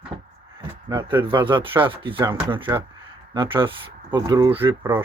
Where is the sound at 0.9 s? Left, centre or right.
Centre.